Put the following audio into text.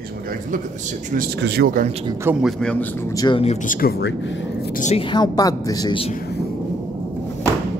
We're going to look at the Citroen is because you're going to come with me on this little journey of discovery to see how bad this is.